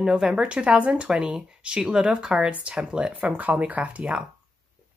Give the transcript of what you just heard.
November 2020 Sheetload of Cards template from Call Me Crafty Al.